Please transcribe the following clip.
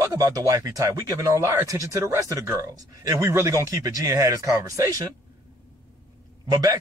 Fuck about the wifey type. We giving all our attention to the rest of the girls. If we really gonna keep it G and have this conversation. But back